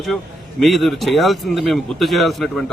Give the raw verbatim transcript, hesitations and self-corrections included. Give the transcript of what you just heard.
మీరు చేయాల్సింది మేము గుర్తు చేయాల్సినటువంటి.